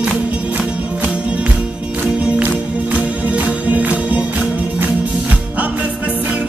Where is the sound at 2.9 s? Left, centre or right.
Right.